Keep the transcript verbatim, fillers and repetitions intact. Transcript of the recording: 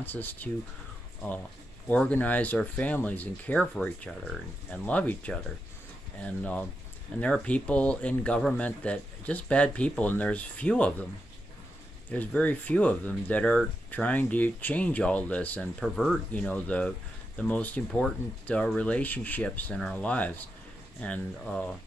Us to uh, organize our families and care for each other and, and love each other. And uh, and there are people in government that just bad people, and there's few of them. There's very few of them that are trying to change all this and pervert, you know, the the most important uh, relationships in our lives. And uh,